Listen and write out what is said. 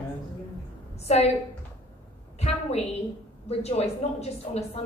So, can we rejoice not just on a Sunday?